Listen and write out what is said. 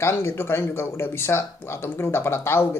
gitu, kalian juga udah bisa atau mungkin udah pada tahu.